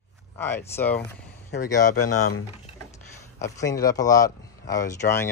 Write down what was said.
All right, so here we go. I've cleaned it up a lot. I was drying